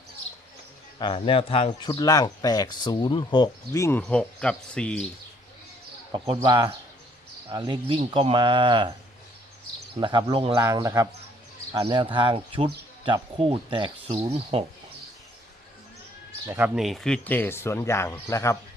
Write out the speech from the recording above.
แนวทางชุดล่างแตก 06 วิ่ง 6 กับ 4 ปรากฏว่าเลขวิ่งก็มานะครับลงรางนะครับแนวทางชุดจับคู่แตก 06 นะครับนี่คือเจสวนยางนะครับ